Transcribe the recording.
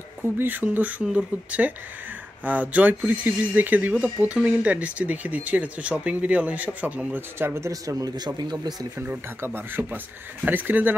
খুবই সুন্দর সুন্দর হচ্ছে জয়পুরি থ্রি পিস দেখিয়ে দিব। তো প্রথমে কিন্তু অ্যাড্রেসটি দেখিয়ে দিচ্ছি। এটা হচ্ছে shopping BD online shop, shop number হচ্ছে 4 ভেতর, Eastern Mallika shopping complex, Elephant Road, Dhaka 1205। আর স্ক্রিনে।